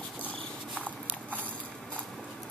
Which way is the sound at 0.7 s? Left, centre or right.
Right.